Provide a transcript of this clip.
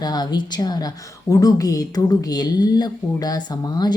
ವಿಚಾರ, ಉಡುಗೆ ತೊಡುಗೆ ಎಲ್ಲ ಕೂಡ ಸಮಾಜ.